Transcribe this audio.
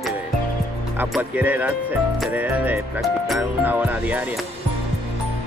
A cualquier edad se debe de practicar una hora diaria.